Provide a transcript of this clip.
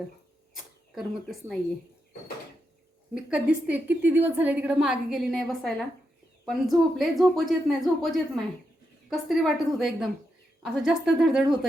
करमतच नाही आहे. मी कधीच ते किती दिवस झाले तिकडं मागे गेली नाही बसायला, पण झोपले झोपच येत नाही, झोपच येत नाही. कसं तरी वाटत होतं एकदम असं जास्त धडधड होतं.